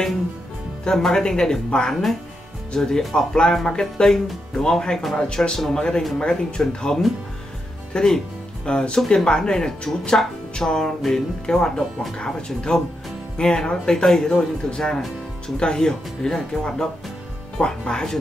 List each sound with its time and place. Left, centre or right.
0.8 s speech: centre